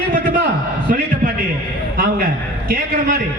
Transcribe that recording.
மொத்தமா சொல்லிட்ட பாட்டி, அவங்க கேக்குற மாதிரி.